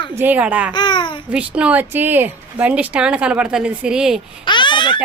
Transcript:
జయగాడా? విష్ణు వచ్చి బండి స్టాండ్ కనపడతలేదు సిరి, ఎక్కడ పెట్టావు?